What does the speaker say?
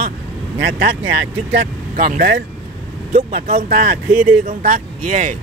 Các nhà chức trách còn đến. Chúc bà con ta khi đi công tác về.